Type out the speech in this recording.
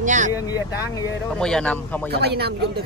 Nha. Nghĩa trang nghĩa đâu. Không bao giờ nằm, không bao giờ nằm. Dùng từ.